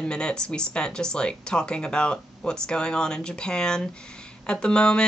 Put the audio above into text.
Minutes we spent just like talking about what's going on in Japan at the moment.